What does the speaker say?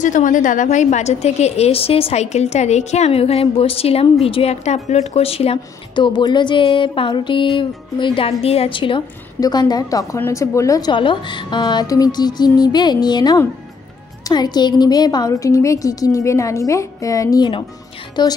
তোমাদের দাদাভাই বাজার থেকে এসে সাইকেলটা রেখে আমি ওখানে বসছিলাম, ভিডিও একটা আপলোড করছিলাম। তো বললো যে পাউরুটি ওই ডাক দিয়ে যাচ্ছিলো দোকানদার, তখন হচ্ছে বললো চলো তুমি কি কি নিবে নিয়ে নাও, আর কেক নিবে, পাউরুটি নিবে, কি কি নিবে না নিবে নিয়ে নাও। তো।